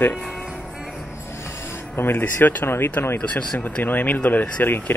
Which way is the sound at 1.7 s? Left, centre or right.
Left.